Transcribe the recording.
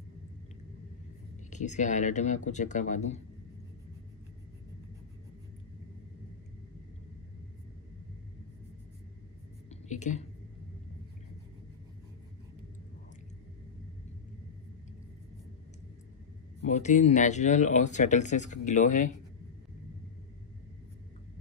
ठीक है, इसके हाइलाइटर मैं आपको चेक करवा दूँ। ठीक है, बहुत ही नेचुरल और सेटल से इसका ग्लो है।